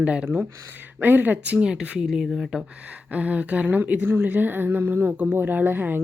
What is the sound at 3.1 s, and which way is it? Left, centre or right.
A woman's voice, right.